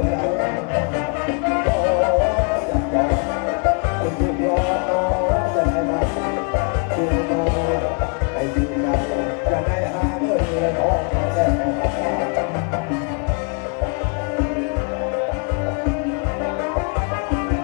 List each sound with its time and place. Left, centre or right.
0.0 s music: centre